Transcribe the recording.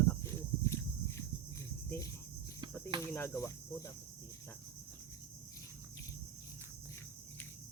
Ako. Hindi. Pati yung ginagawa ko dapat kita.